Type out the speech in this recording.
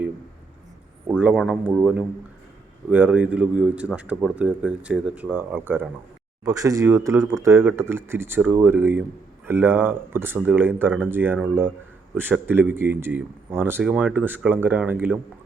ഉള്ള പണം മുഴുവനും വേറെ രീതിയിൽ ഉപയോഗിച്ച് നഷ്ടപ്പെടുത്തുകയൊക്കെ ചെയ്തിട്ടുള്ള ആൾക്കാരാണ്. പക്ഷേ ജീവിതത്തിലൊരു പ്രത്യേക ഘട്ടത്തിൽ തിരിച്ചറിവ് വരികയും എല്ലാ പ്രതിസന്ധികളെയും തരണം ചെയ്യാനുള്ള ഒരു ശക്തി ലഭിക്കുകയും ചെയ്യും. മാനസികമായിട്ട് നിഷ്കളങ്കരാണെങ്കിലും.